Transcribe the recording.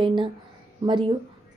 మరియు.